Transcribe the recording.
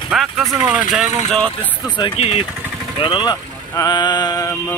कसम मलाई जयगाउँ जग्गा त्यस्तो छ कि हेर ल। आमा।